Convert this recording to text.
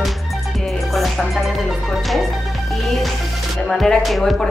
con las pantallas de los coches, y de manera que hoy, por